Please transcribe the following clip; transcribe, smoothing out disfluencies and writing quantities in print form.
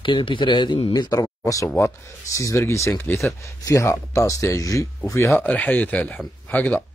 كاين ال pétrin هذه 1300 واط، 6.5 لتر، فيها طاس تاع jus وفيها رحايه تاع اللحم هكذا.